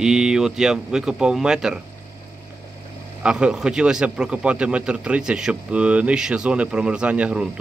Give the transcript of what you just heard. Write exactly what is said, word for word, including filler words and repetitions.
І от я викопав метр, а хотілося б прокопати метр тридцять, щоб нижче зони промерзання ґрунту.